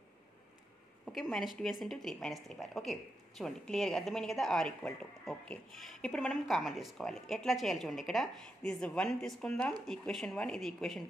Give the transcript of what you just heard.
Okay, minus 2s into 3 minus 3 bar. Okay, చూడండి, క్లియర్గా అర్థమైంది కదా, are equal to. Okay, ఇప్పుడు మనం కామన్ తీసుకోవాలి. ఎట్లా చేయాలి చూడండి. ఇక్కడ this 1 తీసుకుందాం, ఈక్వేషన్ 1, ఇది ఈక్వేషన్.